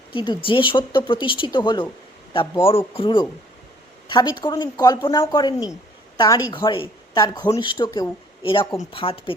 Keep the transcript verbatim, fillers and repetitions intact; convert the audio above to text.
কিন্তু যে সত্য প্রতিষ্ঠিত হলো তা বড় ক্রূর। থাবিত কোনোদিন কল্পনাও করেননি তাঁরই ঘরে তার ঘনিষ্ঠ কেউ এরকম ফাঁদ পেতে।